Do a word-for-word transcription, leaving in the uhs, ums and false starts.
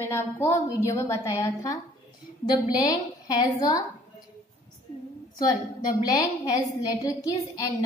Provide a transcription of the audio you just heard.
मैंने आपको वीडियो में बताया था। The blank has a sorry the blank has letter keys and.